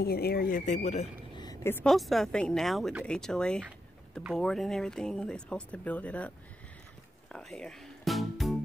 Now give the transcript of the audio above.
Area, if they would have, they're supposed to, I think now with the HOA, the board and everything, they're supposed to build it up out here.